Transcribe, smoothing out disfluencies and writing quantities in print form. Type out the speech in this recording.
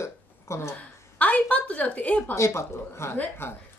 この iPad じゃなくて APAD。 APAD。はい。